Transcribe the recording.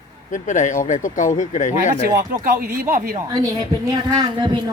เป็นไปได้ออกได้ตัวเก่าคือก็ได้ หอยมันสิออกตัวเก่าอีดีบ่พี่น้อง อันนี้ให้เป็นแนวทางเด้อพี่น้อง